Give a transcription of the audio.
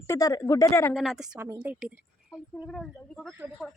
ಗುಡ್ಡದ ರಂಗನಾಥ ಸ್ವಾಮಿ ಅಂತ ಇಟ್ಟಿದ್ದಾರೆ.